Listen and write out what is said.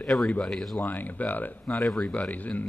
Everybody is lying about it. Not everybody's in